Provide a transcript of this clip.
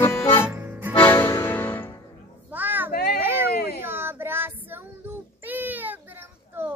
Valeu e um abração do Pedro Antônio.